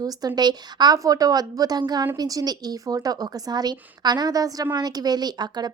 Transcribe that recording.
చూస్తుంటే ఆ ఫోటో అద్భుతంగా అనిపించింది. ఈ ఫోటో ఒకసారి అనాథాశ్రమానికి వెళ్ళి అక్కడ.